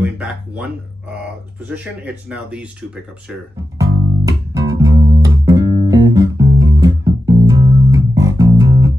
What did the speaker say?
Going back one position, it's now these two pickups here.